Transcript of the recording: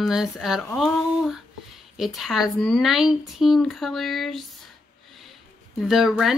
This at all. It has 19 colors. The